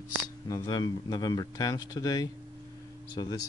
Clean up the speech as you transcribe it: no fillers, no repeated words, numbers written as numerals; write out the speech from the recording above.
It's November 10th today, so this